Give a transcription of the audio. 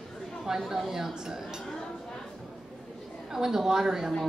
Find it on the outside. I win the lottery, I'm